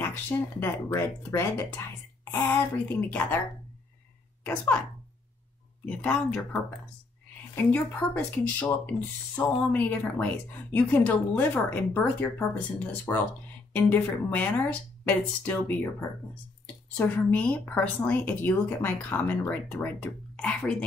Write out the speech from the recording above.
Connection, that red thread that ties everything together, guess what? You found your purpose. And your purpose can show up in so many different ways. You can deliver and birth your purpose into this world in different manners, but it still be your purpose. So for me personally, if you look at my common red thread through everything